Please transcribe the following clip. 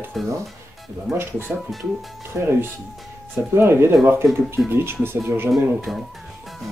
80, et ben moi je trouve ça plutôt très réussi. Ça peut arriver d'avoir quelques petits glitches, mais ça dure jamais longtemps.